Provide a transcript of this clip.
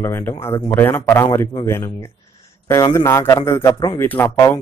வேண்டும். அதுக்கு முறையான பராமரிப்பும் வேணுங்க. இப்போ வந்து நான் கறந்ததுக்கப்புறம் வீட்டில் அப்பாவும்